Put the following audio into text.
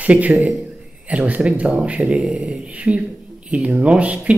C'est que, alors vous savez que chez les Juifs, ils ne mangent qu'une.